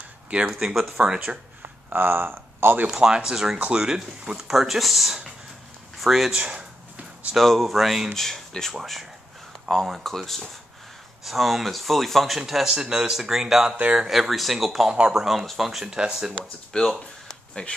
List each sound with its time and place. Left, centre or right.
0.5 s speech: centre
0.9 s speech: centre
1.9 s speech: right
3.0 s speech: centre
6.3 s a sound: right
7.3 s speech: centre
8.1 s speech: centre
14.9 s speech: centre
15.9 s speech: centre
16.7 s speech: centre
17.3 s a sound: centre